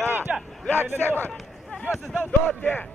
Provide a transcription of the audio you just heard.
Pleacă, Ștefan! Eu să-ți dau Du-te!